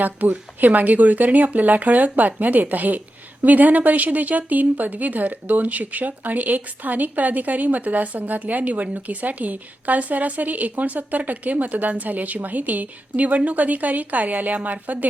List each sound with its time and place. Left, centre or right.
0.0 s speech: right